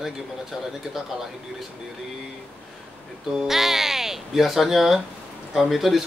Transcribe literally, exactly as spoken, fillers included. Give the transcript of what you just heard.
Gimana caranya kita kalahin diri sendiri. Itu biasanya kami itu di.